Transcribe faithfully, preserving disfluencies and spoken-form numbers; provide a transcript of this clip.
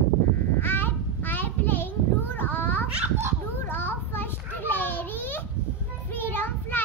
I I playing role of role of First Lady Freedom.